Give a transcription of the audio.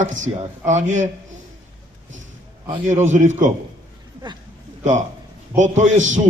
Akcjach, a nie rozrywkowo. Tak, bo to jest słuszne.